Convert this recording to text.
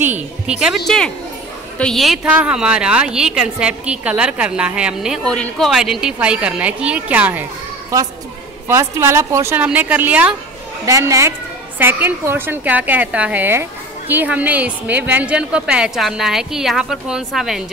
ठीक है बच्चे, तो ये था हमारा ये कंसेप्ट की कलर करना है हमने और इनको आइडेंटिफाई करना है कि ये क्या है। फर्स्ट वाला पोर्शन हमने कर लिया। Then next second portion क्या कहता है कि हमने इसमें व्यंजन को पहचानना है कि यहाँ पर कौन सा व्यंजन।